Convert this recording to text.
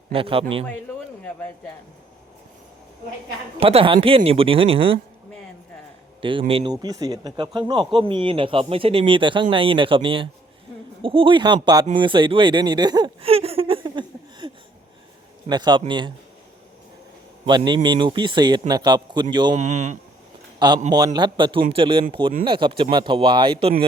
นะครับนี่ วัยรุ่นค่ะอาจารย์ ภัตตาหารเพลนี่บุญนี่ฮึนี่ฮึ แม่นค่ะ เด้อเมนูพิเศษนะครับ ข้างนอกก็มีนะครับ ไม่ใช่ได้มีแต่ข้างในนะครับเนี่ย โอ้ยห้ามปาดมือใส่ด้วยเด้อนี่เด้อ นะครับเนี่ย วันนี้เมนูพิเศษนะครับ คุณโยม อมรรัตน์ปทุมเจริญผลนะครับ จะมาถวายต้นเงิน